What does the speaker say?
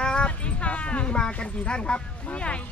บพี่มากันกี่ท่านครับ ผู้ใหญ่